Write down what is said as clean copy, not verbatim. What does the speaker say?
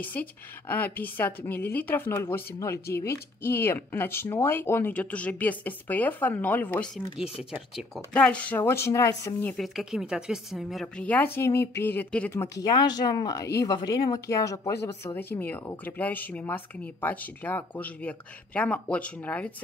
10, 50 мл, 0809. И ночной, он идет уже без SPF, 0810 артикул. Дальше, очень нравится мне перед какими-то ответственными мероприятиями, перед макияжем и во время макияжа пользоваться вот этими укрепляющими масками и патчи для кожи век. Прямо очень нравится.